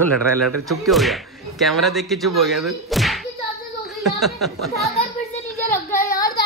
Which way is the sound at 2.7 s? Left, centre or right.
Centre.